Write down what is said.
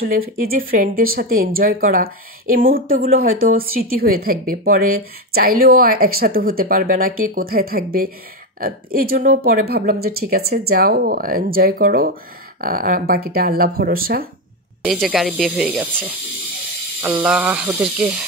আসলে এই যে ফ্রেন্ডদের সাথে এনজয় করা, এই মুহূর্তগুলো হয়তো স্মৃতি হয়ে থাকবে, পরে চাইলেও একসাথে হতে পারবে না, কে কোথায় থাকবে। এই জন্য পরে ভাবলাম যে ঠিক আছে যাও, এনজয় করো, বাকিটা আল্লাহ ভরসা। এই যে গাড়ি বের হয়ে গেছে, আল্লাহ ওদেরকে।